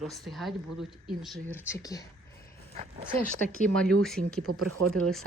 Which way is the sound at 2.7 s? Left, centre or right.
Right.